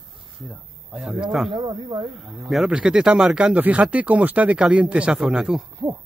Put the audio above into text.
Mira, ahí está. Míralo, pero es que te está marcando. Fíjate cómo está de caliente esa zona, tú.